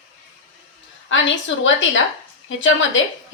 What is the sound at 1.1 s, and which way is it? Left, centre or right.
A woman's voice, left.